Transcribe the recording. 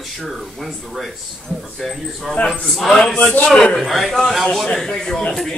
Sure wins the race. Okay, so I wrote this down. Slow but sure. All right, now I want to thank you all for being.